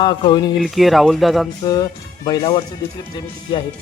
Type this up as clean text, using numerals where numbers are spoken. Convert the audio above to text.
कळून येईल की राहुलदादांचं बैलावरचं देखील प्रेम किती आहे.